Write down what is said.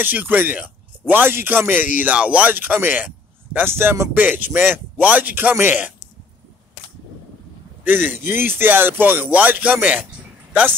Ask you a question. Why'd you come here, Eli? Why'd you come here? That's Sam a bitch, man. Why'd you come here? Listen, you need to stay out of the program. Why'd you come here? That's